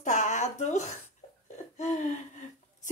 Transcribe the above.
Gostado.